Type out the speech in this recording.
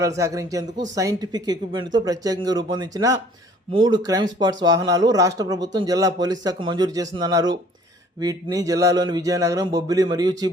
సేకరించేందుకు సైంటిఫిక్ ఎక్విప్మెంట్తో ప్రత్యేకంగా రూపొందించిన 3 క్రైమ్ స్పాట్స్ వాహనాలు రాష్ట్ర ప్రభుత్వం జిల్లా పోలీస్ శాఖ మంజూరు చేసిందన్నారు. వీటిని జిల్లాలోని విజయనగరం, బొబ్బిలి మరియు.